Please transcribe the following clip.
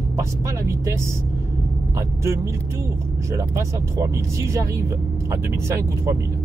Passe pas la vitesse à 2000 tours, je la passe à 3000. Si j'arrive à 2005 ou 3000.